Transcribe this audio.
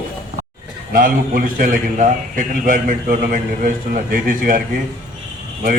నాలుగు పోలీస్ స్టేషన్ల కింద shuttle badminton tournament నిర్వహిస్తున్న జగదీష్ గారికి మరియు.